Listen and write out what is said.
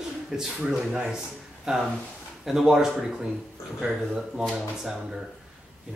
It's really nice. And the water's pretty clean compared to the Long Island Sound or, you